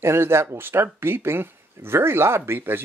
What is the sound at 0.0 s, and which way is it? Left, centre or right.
Speech, right.